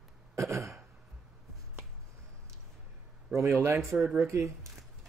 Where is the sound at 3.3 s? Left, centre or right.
Right.